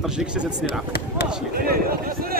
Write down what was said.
رجليك حتى تسني العقد. هادشي اللي كاين.